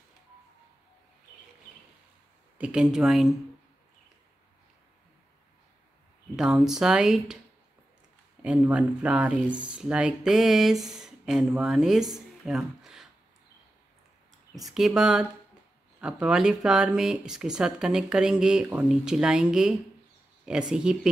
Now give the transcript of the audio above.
They can join downside, and one flower is like this and one is here. उसके बाद अपर वाले flower में इसके साथ कनेक्ट करेंगे और नीचे लाएंगे ऐसे ही।